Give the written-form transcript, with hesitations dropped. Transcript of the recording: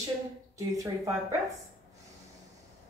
Do 3 to 5 breaths.